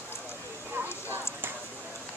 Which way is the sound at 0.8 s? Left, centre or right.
Right.